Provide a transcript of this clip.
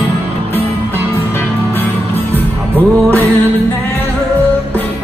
I pulled into Nazareth.